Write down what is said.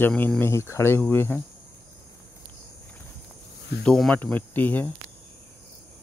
ज़मीन में ही खड़े हुए हैं। दोमट मिट्टी है।